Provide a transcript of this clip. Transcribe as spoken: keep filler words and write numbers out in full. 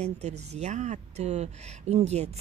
Întârziat, înghețat.